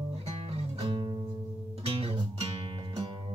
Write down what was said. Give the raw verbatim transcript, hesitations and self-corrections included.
(no speech)